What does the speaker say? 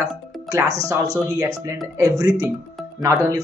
Classes also he explained everything, not only.